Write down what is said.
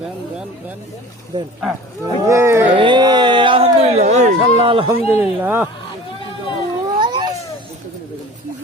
দেন। আলহামদুলিল্লাহ। আলহামদুলিল্লাহ।